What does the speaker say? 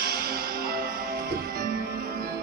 (no speech)